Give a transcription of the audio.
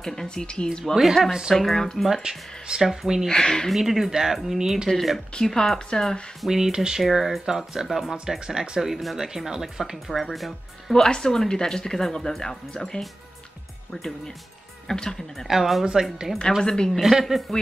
NCT's Welcome to My Playground. We have so much stuff we need to do. We need to do that. We need to do Q-pop stuff. We need to share our thoughts about Monsta X and EXO, even though that came out like fucking forever ago. Well, I still want to do that just because I love those albums, okay? We're doing it. I'm talking to them. Oh, I was like, damn. I wasn't being mean.